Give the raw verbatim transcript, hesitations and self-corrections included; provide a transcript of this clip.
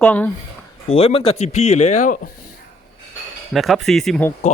กล่องโอ้ยมันก็สิพี่แล้ว นะครับ สี่สิบหก กล่อง